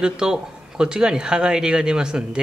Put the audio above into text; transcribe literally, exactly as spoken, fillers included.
るとこっち側に歯が入りが出ますんで。